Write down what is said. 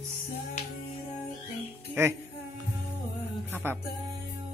Eh, apa?